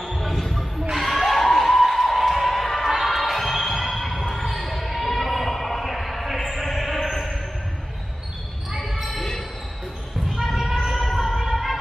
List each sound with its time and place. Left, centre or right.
0.2 s a sound: centre
3.0 s music: centre
4.5 s basketball bounce: centre
6.5 s music: centre
10.4 s a sound: centre
11.1 s music: centre